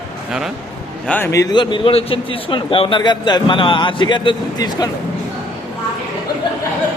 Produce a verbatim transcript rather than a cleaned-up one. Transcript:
ఎవరు? ఆ, మీరు కూడా మీరు కూడా వచ్చి తీసుకోండి. గవర్నర్ గారు, మన ఆర్సీ గారి దగ్గర తీసుకోండి.